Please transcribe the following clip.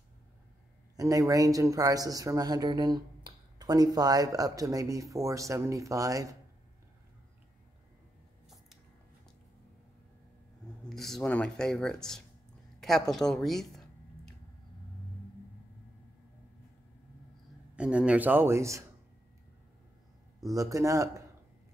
And they range in prices from $125 up to maybe $475. This is one of my favorites, Capitol Wreath. And then there's always Looking Up.